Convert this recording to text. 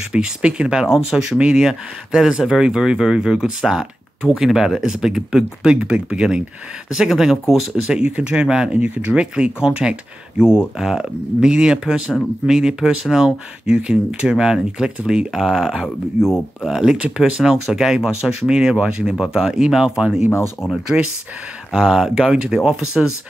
Be speaking about it on social media. That is a very, very, very, very good start. Talking about it is a big, big, big, big beginning. The second thing, of course, is that you can turn around and you can directly contact your media personnel. You can turn around and you collectively your elected personnel. So again, by social media, writing them by email, finding the emails on address, going to their offices.